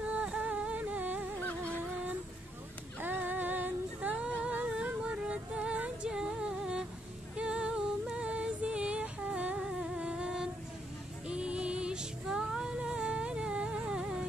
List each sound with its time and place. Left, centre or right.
0.0 s music: right
3.0 s music: right; by 6.9 s centre
7.3 s a sound: centre
9.7 s humming: centre
11.2 s music: right